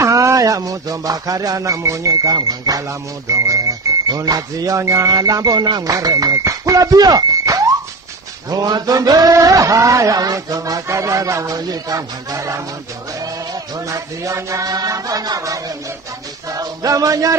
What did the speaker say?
Haya mudzomba karya na munyika mwangala mudowe. Unadzionya lambo na mweremeza. Kula bia. Mudzombe haya mudzomba karya na munyika mwangala mudowe. Unadzionya lambo na mweremeza. Damanya.